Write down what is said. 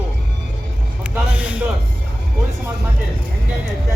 બગદાણાની અંદર કોળી સમાજ માટે અન્યાયની.